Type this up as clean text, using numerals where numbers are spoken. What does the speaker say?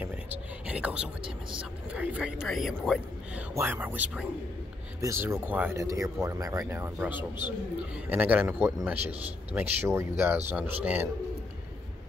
Minutes. And it goes over 10 minutes. Something very, very, very important. Why am I whispering? This is real quiet at the airport I'm at right now in Brussels. And I got an important message to make sure you guys understand.